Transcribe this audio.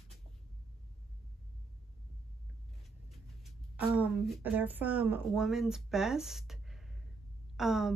They're from Woman's Best.